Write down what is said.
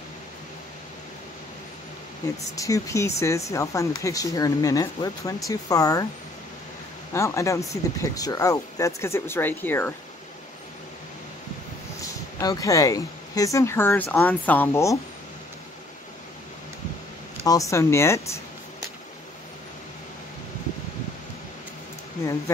It's two pieces. I'll find the picture here in a minute. Whoops, went too far. Oh, I don't see the picture. Oh, that's because it was right here. Okay, his and hers ensemble. Also knit. We have